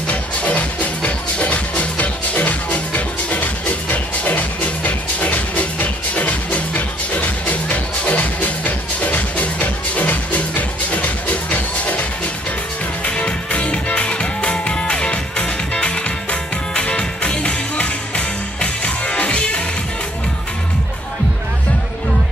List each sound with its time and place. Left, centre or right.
0.1 s music: left
13.0 s music: left